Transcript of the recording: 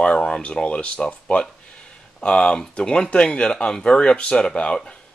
Firearms and all of this stuff. But the one thing that I'm very upset about